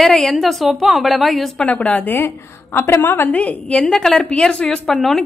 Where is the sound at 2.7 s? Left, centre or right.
Left.